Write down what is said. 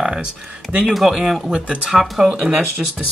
Guys. Then you go in with the top coat, and that's just the